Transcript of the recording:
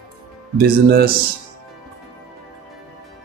Business.